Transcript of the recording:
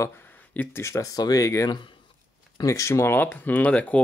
Itt is lesz a végén még sima lap. Na de.